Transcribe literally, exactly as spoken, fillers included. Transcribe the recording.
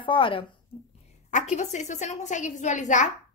Fora. Aqui você, se você não consegue visualizar,